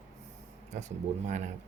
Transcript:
ก็สมบูรณ์มากนะครับ